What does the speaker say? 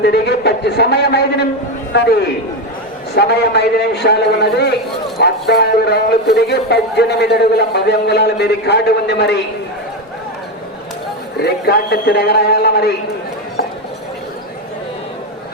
తిరిగి సమయం 5 నిమిషాలు. సమయం 5 నిమిషాలు ఉన్నది. 14 రౌండ్లు తిరిగి 18 అడుగుల 10 అంగుళాలు మీ రికార్డు ఉంది. మరి రికార్డు తిరగరాయాల మరి.